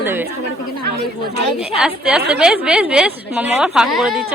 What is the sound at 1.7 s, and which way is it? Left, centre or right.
A woman's voice, centre.